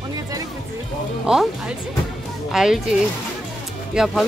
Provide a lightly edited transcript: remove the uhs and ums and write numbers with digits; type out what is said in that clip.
언니가 제일 이쁘지? 어? 알지? 알지. 야, 밤.